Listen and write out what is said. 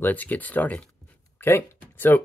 Let's get started. Okay, so